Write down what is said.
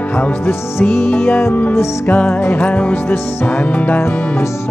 How's the sea and the sky? How's the sand and the